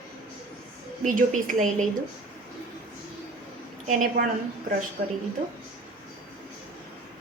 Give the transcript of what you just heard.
બીજો પીસ લઈ લીધું, એને પણ ક્રશ કરી લીધું.